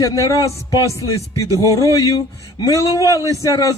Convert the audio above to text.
Не раз паслись під горою, милувалися разом.